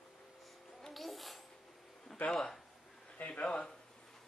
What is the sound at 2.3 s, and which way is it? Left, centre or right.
Speech, centre.